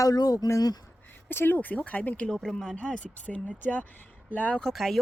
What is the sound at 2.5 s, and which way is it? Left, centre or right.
Speech, centre.